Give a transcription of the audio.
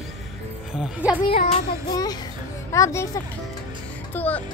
हाँ। जब भी ज़्यादा थक गए हैं और आप देख सकते हैं तो।